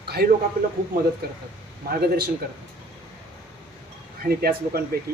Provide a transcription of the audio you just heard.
काही लोक आपल्याला खूप मदत करतात, मार्गदर्शन करतात आणि त्याच लोकांपैकी.